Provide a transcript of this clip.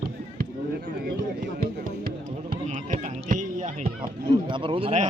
মাঠে টানতেই ইয়া হয়ে যাবে। আবার রোদ।